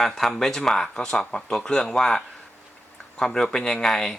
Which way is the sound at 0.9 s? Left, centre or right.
Centre.